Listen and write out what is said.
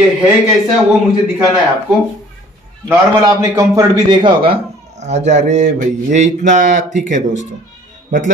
ये है कैसा वो मुझे दिखाना है आपको। नॉर्मल आपने कंफर्ट भी देखा होगा। आजा रे भाई, ये इतना थिक है दोस्तों, मतलब।